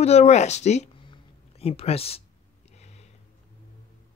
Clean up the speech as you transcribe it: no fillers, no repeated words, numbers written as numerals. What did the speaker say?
The rest, see? You press.